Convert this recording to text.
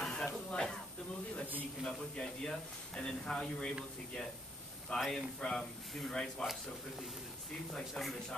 Conceptualized the movie, like when you came up with the idea, and then how you were able to get buy-in from Human Rights Watch so quickly, because it seems like some of the shots.